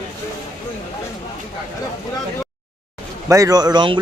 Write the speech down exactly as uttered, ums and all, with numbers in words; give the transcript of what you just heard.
ভাই, রঙগুলো।